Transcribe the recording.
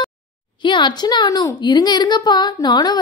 ஏ அர்ச்சனா, அனு, இருங்க இருங்கப்பா, நானும்.